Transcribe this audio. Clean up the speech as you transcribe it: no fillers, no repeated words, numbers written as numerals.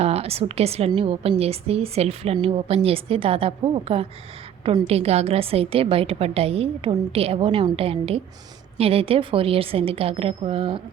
Suit కేసులన్నీ open చేస్తే, సెల్ఫ్లన్నీ open చేస్తే దాదాపు ఒక 20 గాగ్రాస్ అయితే బయటపడ్డాయి. 20 అబోనే ఉంటాయండి. ఏదైతే 4 ఇయర్స్ అయింది గాగ్రా.